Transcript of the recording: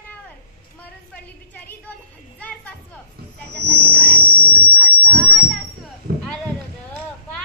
मरून पडली बिचारी 2000 कासव, त्याच्यासाठी डोळ्यातून वाहतात आसव. अरे.